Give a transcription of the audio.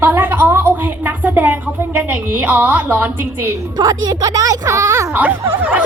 ตอนแรกก็อ๋อโอเค นักแสดงเขาเป็นกันอย่างนี้ อ๋อ ร้อนจริง ถอดอีกก็ได้ค่ะ ๆอ๋อ